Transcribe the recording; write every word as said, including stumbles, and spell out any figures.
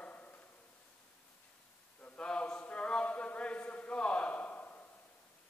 That thou stir up the grace of God.